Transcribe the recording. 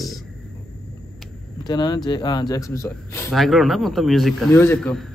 అంతేనా? జేక్స్ బిజోయ్. బ్యాక్గ్రౌండ్ మొత్తం music. Music.